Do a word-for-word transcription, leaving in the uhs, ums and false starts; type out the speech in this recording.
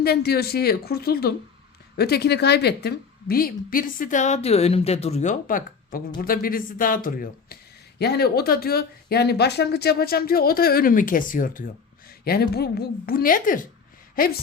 Diyor şey kurtuldum. Ötekini kaybettim. Bir birisi daha diyor önümde duruyor. Bak, bak burada birisi daha duruyor. Yani o da diyor, yani başlangıç yapacağım diyor, o da önümü kesiyor diyor. Yani bu bu bu nedir? Hepsi.